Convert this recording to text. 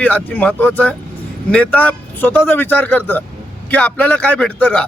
अति महत्त्वाचं आहे. नेता स्वतःचा विचार करतं की आपल्याला काय भेटतं का.